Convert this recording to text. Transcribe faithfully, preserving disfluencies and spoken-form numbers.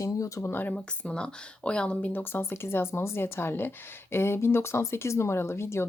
YouTube'un arama kısmına Oya Hanım bin doksan sekiz yazmanız yeterli. E, bin doksan sekiz numaralı video.